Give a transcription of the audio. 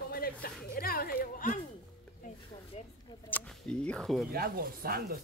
Como el exagerado ese Giovanni. Esconderse otra vez. Hijo. Mira, gozando.